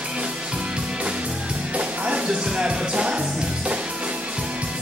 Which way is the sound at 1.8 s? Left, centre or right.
Right.